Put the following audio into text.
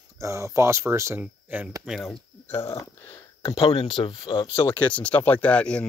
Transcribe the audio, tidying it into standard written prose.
phosphorus and you know, components of silicates and stuff like that in